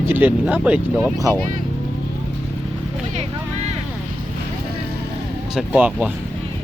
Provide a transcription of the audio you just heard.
กินเล่นนะ บ่ได้กินดอกกับข้าวนะ ไส้กรอกบ่